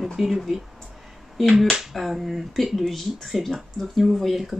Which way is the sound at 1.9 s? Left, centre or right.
Centre.